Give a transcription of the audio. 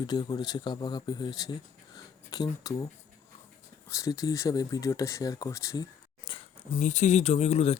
Video করেছি, কাঁপাকাঁপি হয়েছি, কিন্তু স্মৃতি হিসাবে ভিডিওটা শেয়ার করছি। নিচে যে জমিগুলো।